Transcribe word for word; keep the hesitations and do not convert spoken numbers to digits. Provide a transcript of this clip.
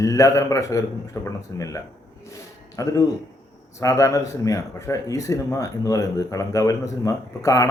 എല്ലാതരം പ്രേക്ഷകർക്കും ഇഷ്ടപ്പെടുന്ന സിനിമയല്ല, അതൊരു സാധാരണ ഒരു സിനിമയാണ്. പക്ഷേ ഈ സിനിമ എന്ന് പറയുന്നത് കളങ്കാവൽ എന്ന സിനിമ ഇപ്പോൾ കാണാൻ.